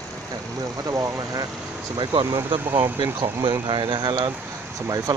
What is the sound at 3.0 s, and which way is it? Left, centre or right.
Speech, right.